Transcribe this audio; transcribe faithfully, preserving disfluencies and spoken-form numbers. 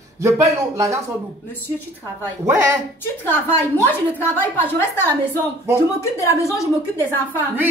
Je paye l'eau, l'argent sort d'où? Monsieur, tu travailles. Ouais. Tu travailles. Moi, je ne travaille pas. Je reste à la maison. Bon. Je m'occupe de la maison, je m'occupe des enfants. Oui.